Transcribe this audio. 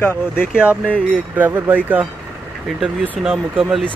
तो देखिए, आपने एक ड्राइवर भाई का इंटरव्यू सुना मुकम्मल। इस।